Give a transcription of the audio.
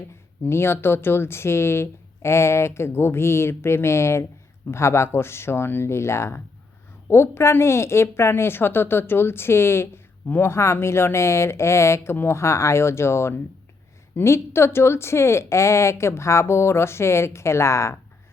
নিয়ত চলছে এক গভীর প্রেমের ভাবাকর্ষণ লীলা। ও প্রাণে এ প্রাণে সতত চলছে মহামিলনের এক মহা আয়োজন। নিত্য চলছে এক ভাবরসের খেলা।